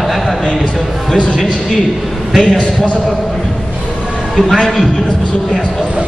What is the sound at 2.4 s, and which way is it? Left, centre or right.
Speech, left.